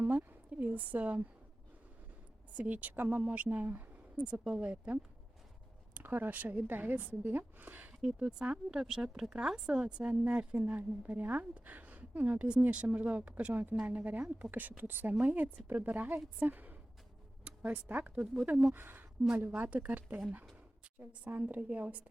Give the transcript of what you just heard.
Із свічками можна запалити. Хороша ідея собі. І тут Сандра вже прикрасила, це не фінальний варіант. Пізніше, можливо, покажу вам фінальний варіант, поки що тут все миється, прибирається. Ось так тут будемо малювати картини. Ще в Сандри є ось.